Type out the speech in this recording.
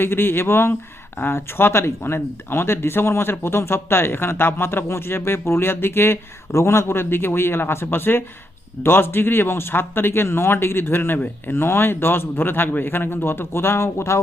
Degree এবং 6 তারিখ মানে আমাদের ডিসেম্বর মাসের প্রথম সপ্তাহে এখানে তাপমাত্রা পৌঁছে যাবে পুরুলিয়ার দিকে, রঘুনাথপুরের দিকে, ওই এলাকা আশেপাশে 10 ডিগ্রি এবং 7 তারিখে 9 ডিগ্রি ধরে নেবে, 9-10 ধরে থাকবে এখানে কিন্তু। অর্থাৎ কোথাও কোথাও।